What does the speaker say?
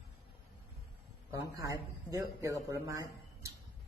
ของขายเยอะเกี่ยวกับผลไม้